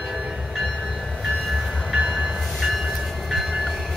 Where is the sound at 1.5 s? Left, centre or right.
Centre.